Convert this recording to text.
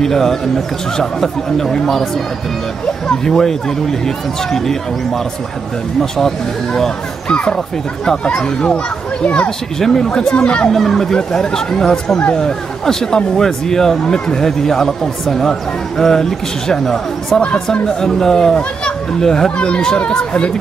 إلى انك كتشجع الطفل انه يمارس واحد الهواية ديالو اللي هي الفن التشكيلي، او يمارس واحد النشاط اللي هو كيفرغ فيه ديك الطاقة ديالو، وهذا شيء جميل. وكنتمنى ان من مدينة العرائش انها تقوم بانشطه موازية مثل هذه على طول السنة اللي كيشجعنا صراحة ان هذه المشاركات بحال هذه.